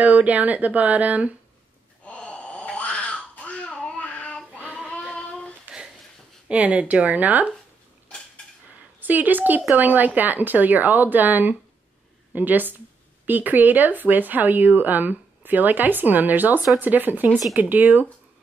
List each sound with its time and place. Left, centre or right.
0.0 s speech: right
2.1 s a sound: left
4.6 s child singing: right
5.1 s child singing: left
5.7 s a sound: centre
6.5 s speech: right
9.0 s speech: right